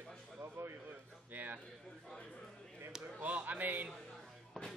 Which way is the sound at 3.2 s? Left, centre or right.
Right.